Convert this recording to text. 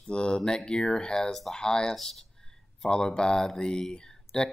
The Netgear has the highest, followed by the